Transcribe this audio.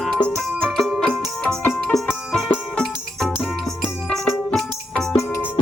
(no speech)